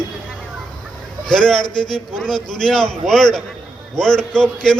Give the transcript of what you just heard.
खरे अर्थेती पूर्ण दुनिया world cup केन।